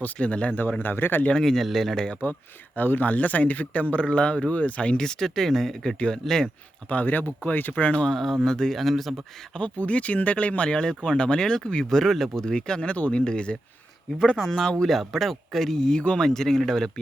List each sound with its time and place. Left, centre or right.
0.0 s speech: left
0.6 s speech: left
1.4 s speech: centre
2.7 s speech: left
4.9 s speech: centre
6.8 s speech: left
7.9 s speech: left
8.1 s speech: centre
9.6 s speech: left
10.7 s speech: centre
14.3 s speech: centre